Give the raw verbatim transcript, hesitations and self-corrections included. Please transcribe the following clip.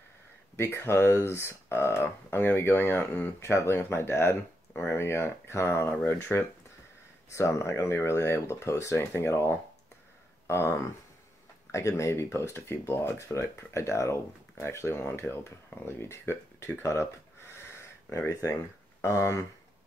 Because uh, I'm gonna be going out and traveling with my dad. We're gonna be kind of on a road trip, so I'm not gonna be really able to post anything at all. Um, I could maybe post a few blogs, but I, I doubt I'll actually want to. I'll probably be too, too caught up and everything. Um,